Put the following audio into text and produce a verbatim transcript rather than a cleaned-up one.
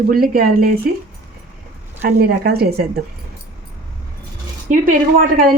బుల్లి గారెలేసి అన్ని రకాలు చేసేద్దాం. ఇవి పెరుగు వాటర్ కదండి.